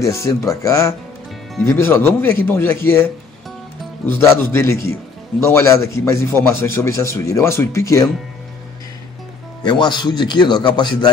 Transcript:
Descendo para cá e vem pessoal, vamos ver aqui para onde é que é os dados dele aqui. Vamos dar uma olhada aqui, mais informações sobre esse açude. Ele é um açude pequeno. É um açude aqui, na capacidade.